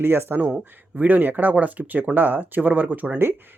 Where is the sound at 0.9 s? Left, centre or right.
Right.